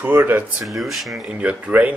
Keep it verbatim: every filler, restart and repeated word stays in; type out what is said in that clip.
Pour that solution in your drain.